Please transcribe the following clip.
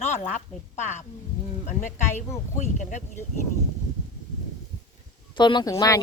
นอนรับเลยป้าอันแม่ไก่มึงคุยกันกับอีนี่ โทนมันถึงมา